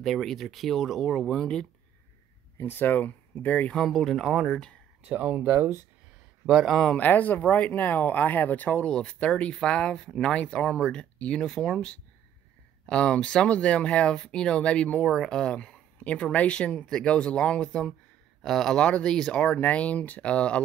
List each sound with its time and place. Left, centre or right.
0.0 s speech: centre
2.5 s speech: left
3.7 s speech: centre
5.0 s speech: right
6.6 s speech: centre
7.0 s speech: left
11.3 s speech: centre
19.4 s speech: left